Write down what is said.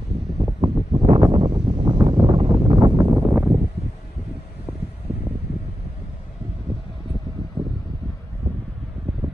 (no speech)